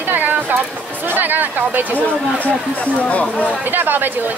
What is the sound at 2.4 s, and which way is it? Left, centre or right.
Speech, left.